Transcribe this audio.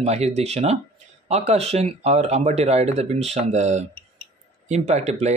Maheesh Theekshana, Akash Singh or Ambati Rayudu, that means அந்த impact player.